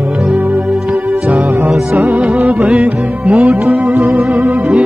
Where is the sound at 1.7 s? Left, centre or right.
Centre.